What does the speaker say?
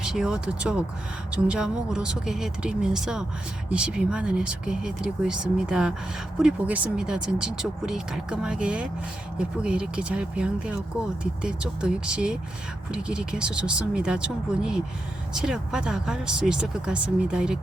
두 쪽 종자목으로 소개해 드리면서 22만원에 소개해 드리고 있습니다. 뿌리 보겠습니다. 전진 쪽 뿌리 깔끔하게 예쁘게 이렇게 잘 배양되었고 뒷대 쪽도 역시 뿌리 길이 개수 좋습니다. 충분히 세력 받아갈 수 있을 것 같습니다. 이렇게.